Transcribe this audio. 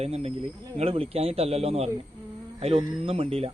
പറയുന്നുണ്ടെങ്കിൽ നിങ്ങൾ വിളിക്കാഞ്ഞിട്ടല്ലല്ലോ എന്ന് പറഞ്ഞു. അതിലൊന്നും മിണ്ടിയില്ല.